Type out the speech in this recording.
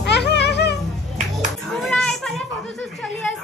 আহা, আহা। পুৰা এইফালে ফটোশ্বুট চলি আছে।